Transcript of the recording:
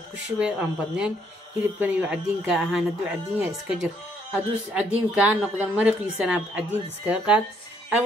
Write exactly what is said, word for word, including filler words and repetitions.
Ku shubay aan badneen. Hilibkan iyo cadiinka ahaan, hadduu cadiin yahay iska jir, hadduu cadiin kaa noqdan maraqiisana cadiinta iskaga qaad.